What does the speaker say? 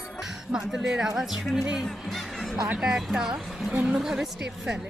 মাদলের আওয়াজ শুনলেই পাটা একটা অন্যভাবে স্টেপ ফেলে।